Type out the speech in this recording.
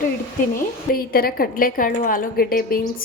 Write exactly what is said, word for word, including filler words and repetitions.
ಇಡ್ತೀನಿ. ಈ ಥರ ಕಡಲೆಕಾಳು, ಆಲೂಗೆಡ್ಡೆ, ಬೀನ್ಸ್.